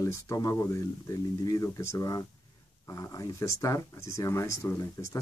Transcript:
Estómago del individuo que se va a infestar, así se llama esto de la infestación.